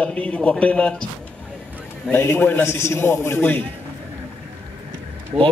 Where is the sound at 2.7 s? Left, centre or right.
Left.